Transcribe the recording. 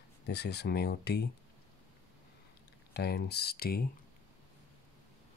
This is mu t times t.